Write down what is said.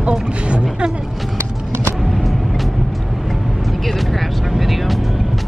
Oh. You get a crash on video.